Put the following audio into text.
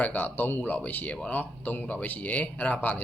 က3ခုလောက်ပဲရှိရပေါ့နော်3ခုလောက်ပဲရှိရဲအဲ့ဒါဘာလဲ။